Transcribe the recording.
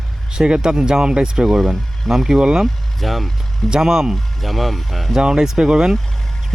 সেক্ষেত্রে আপনি জামামটা স্প্রে করবেন। নাম কি বললাম? জামাম। জামাম, হ্যাঁ। জামামটা স্প্রে করবেন।